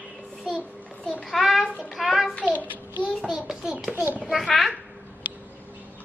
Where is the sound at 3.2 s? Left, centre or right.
Centre.